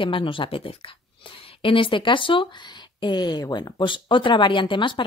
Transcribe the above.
Que más nos apetezca. En este caso, bueno, pues otra variante más para